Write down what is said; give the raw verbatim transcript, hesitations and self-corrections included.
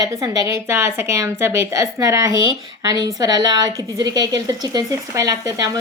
आता संध्याकाळीचा असा काही आमचा बेत असणार आहे आणि स्वराला किती जरी काय केलं तर chicken sixty five लागतं, त्यामुळे.